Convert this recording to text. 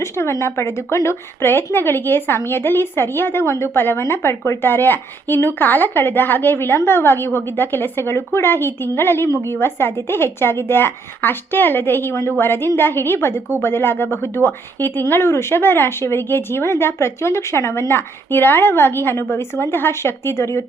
ಅದೃಷ್ಟವನ್ನು ಪಡೆದುಕೊಂಡು ಪ್ರಯತ್ನಗಳಿಗೆ ಸಮಯದಲ್ಲಿ ಸರಿಯಾದ ಒಂದು ಫಲವನ್ನು ಪಡ್ಕೊಳ್ತಾರೆ. ಇನ್ನು ಕಾಲ ಕಳೆದ ಹಾಗೆ ವಿಳಂಬವಾಗಿ ಹೋಗಿದ್ದ ಕೆಲಸಗಳು ಕೂಡ ಈ ತಿಂಗಳಲ್ಲಿ ಮುಗಿಯುವ ಸಾಧ್ಯತೆ ಹೆಚ್ಚಾಗಿದೆ. ಅಷ್ಟೇ ಅಲ್ಲದೆ ಈ ಒಂದು ವರದಿಂದ ಇಡೀ ಬದುಕು ಬದಲಾಗಬಹುದು. ಈ ತಿಂಗಳು ವೃಷಭ ರಾಶಿಯವರಿಗೆ ಜೀವನದ ಪ್ರತಿಯೊಂದು ಕ್ಷಣವನ್ನು ನಿರಾಳವಾಗಿ ಅನುಭವಿಸುವಂತಹ ಶಕ್ತಿ ದೊರೆಯುತ್ತೆ.